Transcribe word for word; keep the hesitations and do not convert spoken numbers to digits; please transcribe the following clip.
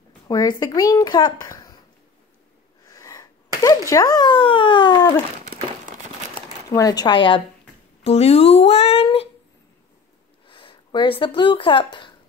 Where's the green cup? Good job. You wanna try a blue one? Where's the blue cup?